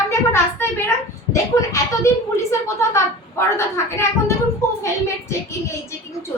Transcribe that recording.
আপনি এখন রাস্তায় বেরান, দেখুন এতদিন পুলিশের কোথাও তৎপরতা থাকে না, এখন দেখুন খুব হেলমেট চেকিং, এই চেকিং চলছে।